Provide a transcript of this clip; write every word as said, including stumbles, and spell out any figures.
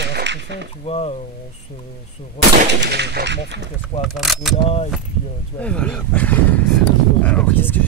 Ce qu'on fait, tu vois, on se, se remet, moi je m'en fous qu'elle soit à vingt-deux là, et puis euh, tu vois. Alors, qu'est-ce que